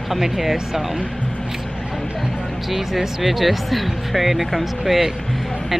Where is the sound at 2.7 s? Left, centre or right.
Centre.